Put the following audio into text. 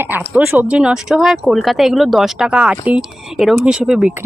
এত সবজি নষ্ট হয় কলকাতায়, এগুলো 10 টাকা আটি এরম হিসেবে বিক্রি।